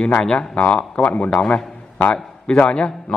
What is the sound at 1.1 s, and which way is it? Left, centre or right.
Speech, left.